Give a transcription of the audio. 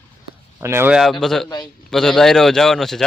અને હવે આ બધો બધો દાયરો જવાનો છે.